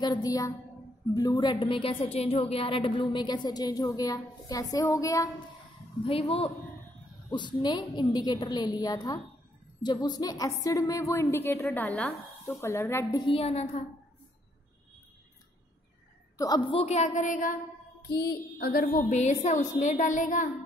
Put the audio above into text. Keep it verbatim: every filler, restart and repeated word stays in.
कर दिया, blue red में कैसे चेंज हो गया, रेड ब्लू में कैसे चेंज हो गया, तो कैसे हो गया भाई? वो उसने इंडिकेटर ले लिया था, जब उसने एसिड में वो इंडिकेटर डाला तो कलर रेड ही आना था। तो अब वो क्या करेगा कि अगर वो बेस है उसमें डालेगा।